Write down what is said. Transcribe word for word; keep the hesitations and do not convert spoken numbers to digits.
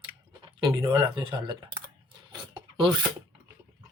Yung ginawa natin salad. Mm.